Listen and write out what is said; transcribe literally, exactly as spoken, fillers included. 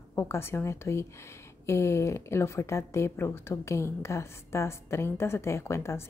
Ocasión estoy eh, en la oferta de productos Gain. Gastas treinta, se te descuentan.